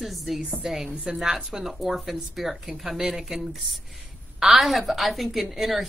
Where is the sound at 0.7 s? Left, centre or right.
Centre.